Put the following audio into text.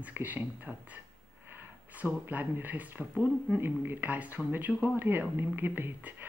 Geschenkt hat. So bleiben wir fest verbunden im Geist von Medjugorje und im Gebet.